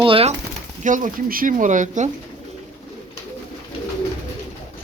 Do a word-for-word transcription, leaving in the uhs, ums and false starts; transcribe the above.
Olaya. Gel bakayım, bir şey mi var ayakta?